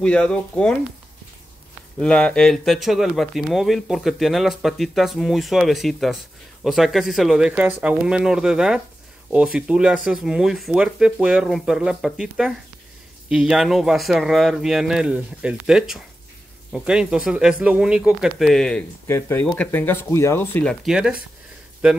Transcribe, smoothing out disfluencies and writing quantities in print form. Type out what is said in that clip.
Cuidado con el techo del batimóvil porque tiene las patitas muy suavecitas. O sea que si se lo dejas a un menor de edad o si tú le haces muy fuerte, puede romper la patita y ya no va a cerrar bien el techo. Ok, entonces es lo único que te digo que tengas cuidado si la adquieres. Ten